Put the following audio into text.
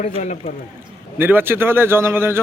জয়লাভ করবেন। নির্বাচিত হলে জনগণের জন্য।